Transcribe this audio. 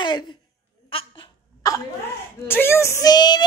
Do you see